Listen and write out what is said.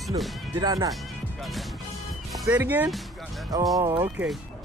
Snook. Did I not? Got that. Say it again? Got that. Oh, okay.